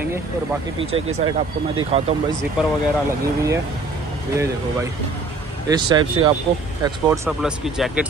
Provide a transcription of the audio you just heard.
और बाकी पीछे की साइड आपको मैं दिखाता हूँ भाई, जिपर वगैरह लगी हुई है। ये देखो भाई, इस टाइप से आपको एक्सपोर्ट सरप्लस की जैकेट्स।